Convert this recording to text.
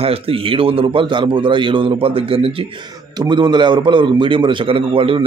వస్తే 700 రూపాయలు. ప్రారంభ ధర 700 రూపాయల దగ్గర నుంచి 950 రూపాయల వరకు మీడియం మరియు సెకండ్ క్వాలిటీ.